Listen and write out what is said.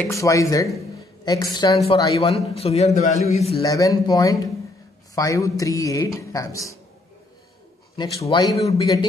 XYZ. X stands for I1. So here the value is 11.538 amps. Next Y we would be getting.